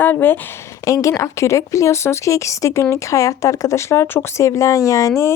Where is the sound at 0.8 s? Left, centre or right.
Left.